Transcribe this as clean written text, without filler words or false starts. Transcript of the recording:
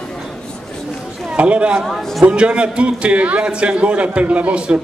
Allora, buongiorno a tutti e grazie ancora per la vostra